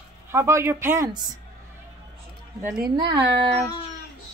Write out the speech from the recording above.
How about your pants? Dali na.